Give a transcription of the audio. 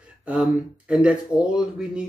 And that's all we need.